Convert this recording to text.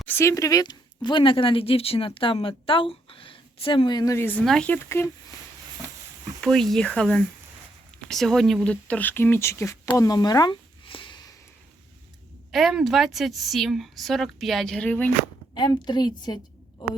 Всім привіт! Ви на каналі Дівчина та Метал. Це мої нові знахідки. Поїхали. Сьогодні будуть трошки мітчиків по номерам. М27 45 гривень, М30.